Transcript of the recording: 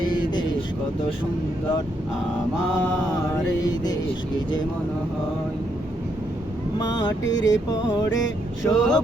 এই দেশ কত সুন্দর, আমার এই দেশ কি যে মনোহর। মাটির পরে।